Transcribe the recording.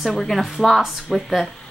So we're going to floss with the